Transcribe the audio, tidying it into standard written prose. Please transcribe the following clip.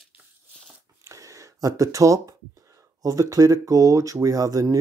At the top of the Clydach Gorge, we have the